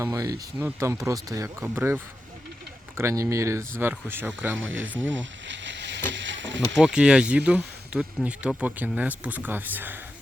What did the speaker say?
Ну, там просто як обрив. По крайній мірі, зверху ще окремо я зніму. Ну, поки я їду, тут ніхто поки не спускався.